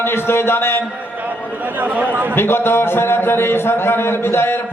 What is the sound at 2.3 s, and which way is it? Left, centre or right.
A man's voice, left.